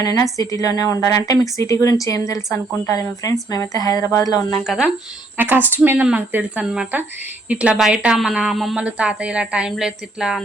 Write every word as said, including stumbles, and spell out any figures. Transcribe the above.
సిటీలోనే ఉండాలంటే మీకు సిటీ గురించి ఏం తెలుసు అనుకుంటారేమో ఫ్రెండ్స్. మేమైతే హైదరాబాద్లో ఉన్నాం కదా, ఆ కష్టం ఏందో మాకు తెలుసు అనమాట. ఇట్లా బయట మన అమ్మమ్మలు తాతయ్యల టైంలో అయితే ఇట్లా.